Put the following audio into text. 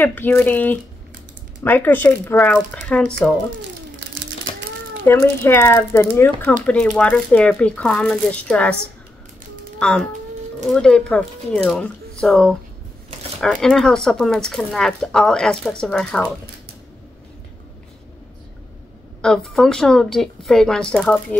Beauty Microshade Brow Pencil. Then we have the new company Water Therapy Calm and Distress Eau de Perfume. So our inner health supplements connect all aspects of our health. A functional fragrance to help you